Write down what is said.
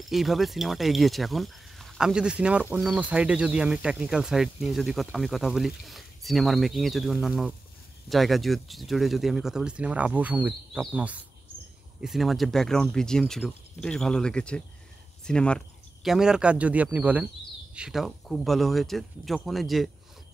এইভাবে সিনেমাটা এগিয়েছে। এখন আমি যদি সিনেমার অন্যান্য সাইডে যদি আমি টেকনিক্যাল সাইড নিয়ে যদি আমি কথা বলি, সিনেমার মেকিংয়ে যদি অন্যান্য জায়গা জুড়ে যদি আমি কথা বলি, সিনেমার আবহ সঙ্গীত টপ নচ। এই সিনেমার যে ব্যাকগ্রাউন্ড বিজিএম ছিল বেশ ভালো লেগেছে। সিনেমার ক্যামেরার কাজ যদি আপনি বলেন সেটাও খুব ভালো হয়েছে। যখন যে